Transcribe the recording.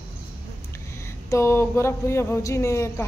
तो गोरखपुरिया भौजी ने कहा।